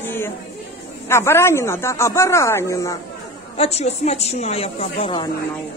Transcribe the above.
Є. А, баранина, да? А, баранина. А що, смачна яка баранина.